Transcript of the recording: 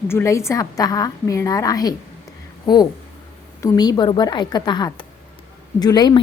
जुलैचा हप्ता हा मिळणार आहे. हो, तुम्ही बरोबर ऐकत आहात. जुलै.